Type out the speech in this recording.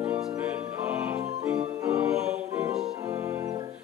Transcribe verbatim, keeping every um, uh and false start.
Unsere Nacht klingt traurig.